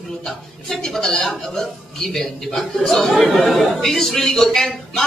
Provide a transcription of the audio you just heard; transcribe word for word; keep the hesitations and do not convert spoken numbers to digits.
Gluta. Effective ba talaga? Uh, Well, given, di ba? So, this is really good. And mga